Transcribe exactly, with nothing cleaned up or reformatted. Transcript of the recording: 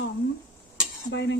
หอม ใบแมง